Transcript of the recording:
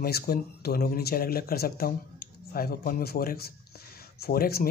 मैं इसको दोनों के नीचे अलग अलग कर सकता हूँ, 5 अपॉन में 4x, 4x में।